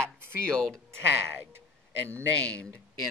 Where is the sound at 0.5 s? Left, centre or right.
Centre.